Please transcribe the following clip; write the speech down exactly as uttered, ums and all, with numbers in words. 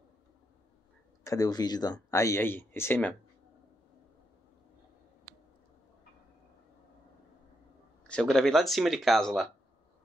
Cadê o vídeo, Dan? Aí, aí, esse aí mesmo. Esse eu gravei lá de cima de casa, lá.